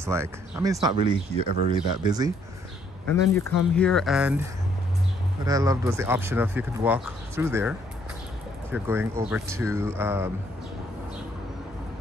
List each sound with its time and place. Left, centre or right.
0.0 s speech: centre
3.1 s speech: centre
5.4 s speech: centre
8.7 s speech: centre